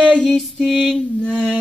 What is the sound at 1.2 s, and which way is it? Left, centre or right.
Music, centre.